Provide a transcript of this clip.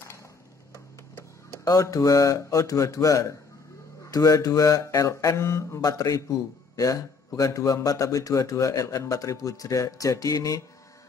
O2 O22 22 LN 4000 ya, bukan 24 tapi 22 LN 4000. Jadi ini